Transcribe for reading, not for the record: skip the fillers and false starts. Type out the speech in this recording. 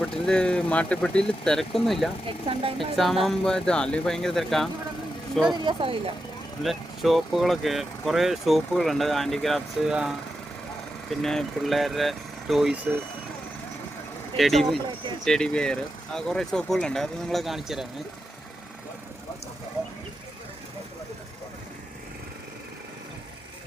മാട്ടുപ്പെട്ടിയിൽ തിരക്കൊന്നുമില്ല. Exam ആകുമ്പോൾ ഇത് അല്ലെങ്കിൽ ഭയങ്കര തിരക്കാ. നല്ല ഷോപ്പുകളൊക്കെ, കുറേ ഷോപ്പുകളുണ്ട്. ഹാൻഡിക്രാഫ്റ്റ്സ്, പിന്നെ പിള്ളേരുടെ toys, teddy bear, കുറേ ഷോപ്പുകളുണ്ട്. അത് നിങ്ങളെ കാണിച്ചു തരാമേ.